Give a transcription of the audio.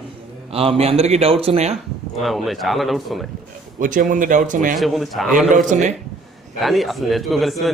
మీ అందరికీ డౌట్స్ ఉన్నాయా? ఉన్నాయి, చాలా డౌట్స్ ఉన్నాయి. వచ్చే ముందు డౌట్స్ ఉన్నాయా? వచ్చే ముందు చాలా ఏం డౌట్స్ ఉన్నాయి? కానీ అసలు నేర్చుకోగలిసిన.